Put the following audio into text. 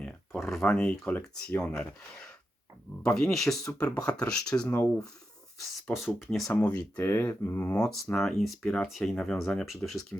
Porwanie i kolekcjoner. Bawienie się superbohaterszczyzną w sposób niesamowity, mocna inspiracja i nawiązania przede wszystkim.